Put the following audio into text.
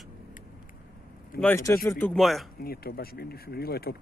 24. maja. Nije to baš bilo je to.